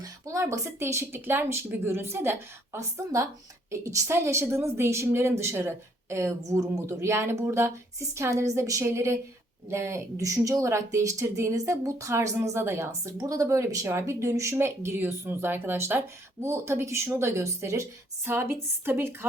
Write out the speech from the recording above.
Bunlar basit değişikliklermiş gibi görünse de aslında içsel yaşadığınız değişimlerin dışarı vurumudur. Yani burada siz kendinizde bir şeyleri düşünce olarak değiştirdiğinizde bu tarzınıza da yansır. Burada da böyle bir şey var. Bir dönüşüme giriyorsunuz arkadaşlar. Bu tabii ki şunu da gösterir. Sabit, stabil